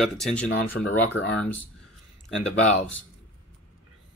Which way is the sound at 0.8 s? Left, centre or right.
Left.